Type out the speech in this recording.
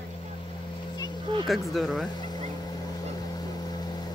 О, как здорово.